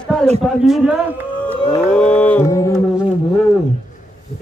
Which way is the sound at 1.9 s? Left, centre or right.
Centre.